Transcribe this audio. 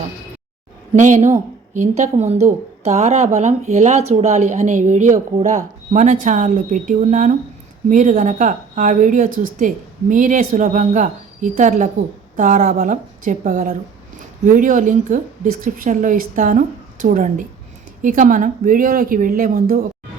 నేను ఇంతకుముందు తారాబలం ఎలా చూడాలి అనే వీడియో కూడా మన ఛానల్లో పెట్టి ఉన్నాను. మీరు గనక ఆ వీడియో చూస్తే మీరే సులభంగా ఇతరులకు తారాబలం చెప్పగలరు. వీడియో లింక్ డిస్క్రిప్షన్లో ఇస్తాను, చూడండి. ఇక మనం వీడియోలోకి వెళ్ళే ముందు.